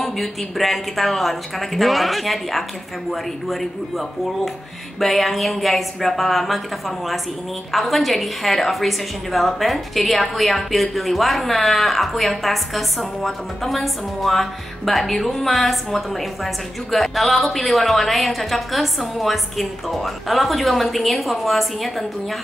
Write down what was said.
Beauty brand kita launch, karena kita launchnya di akhir Februari 2020. Bayangin guys, berapa lama kita formulasi ini. Aku kan jadi head of research and development, jadi aku yang pilih-pilih warna, aku yang tes ke semua teman-teman, semua mbak di rumah, semua teman influencer juga. Lalu aku pilih warna-warna yang cocok ke semua skin tone. Lalu aku juga mentingin formulasinya tentunya.